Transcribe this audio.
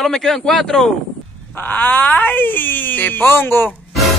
Solo me quedan 4. ¡Ay! Te pongo.